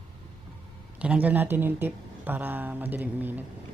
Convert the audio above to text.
Tinanggal natin yung tip para madaling uminit.